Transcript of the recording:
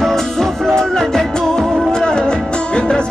Su flor blanca y pura, mientras.